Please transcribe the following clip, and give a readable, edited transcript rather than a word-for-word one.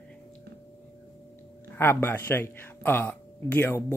How about say, get old boy.